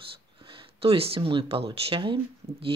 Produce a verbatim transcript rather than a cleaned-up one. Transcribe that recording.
То есть мы получаем.